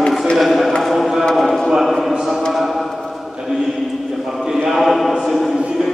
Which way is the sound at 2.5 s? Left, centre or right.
Centre.